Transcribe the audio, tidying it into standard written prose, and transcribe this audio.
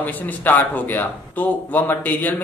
Formation start हो गया, तो वह मटेरियल में।